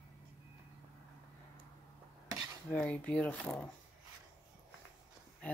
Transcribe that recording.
Very beautiful.